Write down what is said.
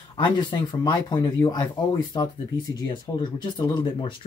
I'm just saying from my point of view, I've always thought that the PCGS holders were just a little bit more